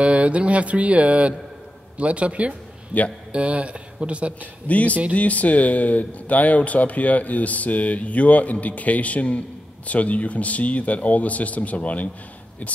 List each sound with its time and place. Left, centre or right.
0.0 s a sound: right
2.9 s speech: left
3.3 s speech: right
4.4 s speech: left